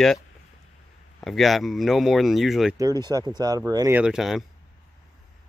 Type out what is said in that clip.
Yet. I've got no more than usually 30 seconds out of her any other time.